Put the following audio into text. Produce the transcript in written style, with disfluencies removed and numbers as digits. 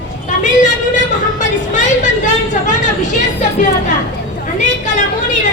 તમિલનાડુના મોહમ્મદ ઇસ્માઇલ બંધારણ સભાના વિશેષ સભ્ય હતા. અનેક કલમોની.